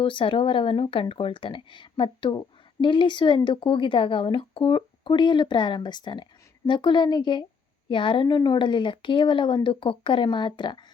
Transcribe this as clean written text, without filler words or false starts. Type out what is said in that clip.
ಸರೋವರವನ್ನು ಕಂಡುಕೊಳ್ತಾನೆ ಮತ್ತು ನಿಲ್ಲಿಸು ಎಂದು ಕೂಗಿದಾಗ ಅವನು ಕುಡಿಯಲು ಪ್ರಾರಂಭಿಸ್ತಾನೆ. ನಕುಲನಿಗೆ ಯಾರನ್ನೂ ನೋಡಲಿಲ್ಲ, ಕೇವಲ ಒಂದು ಕೊಕ್ಕರೆ ಮಾತ್ರ.